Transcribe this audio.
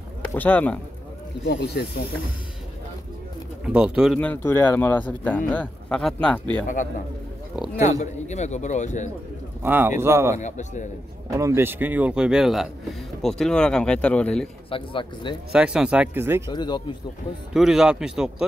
Qo'shadimi? Telefon qilishingiz mumkin. Bo'ldi, 4 bilan 4,5 orasi bitadi. Faqat naqd bu ham. Faqat naqd. Bo'ldi. Undan bir 20 kun, bir oy o'sha. Ha, uzog'i. Gaplashilaveradi. 10-15 kun yo'l qo'yib beriladi. Bo'ldi, telefon raqam qaytarib olaylik. 88lik. 88lik. 469. 469.